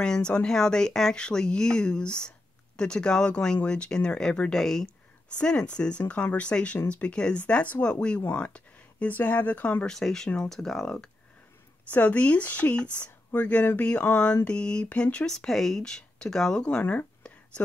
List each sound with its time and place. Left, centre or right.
0.0 s speech: centre
9.8 s speech: centre
11.9 s speech: left
16.5 s speech: centre